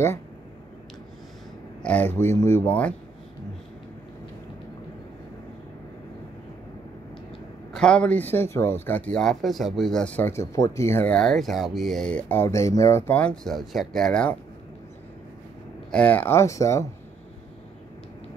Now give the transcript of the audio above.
As we move on. Comedy Central's got The Office. I believe that starts at 1400 hours. That'll be a all-day marathon, so check that out. And also,